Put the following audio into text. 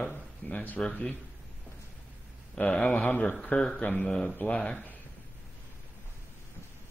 Nice rookie. Alejandro Kirk on the black.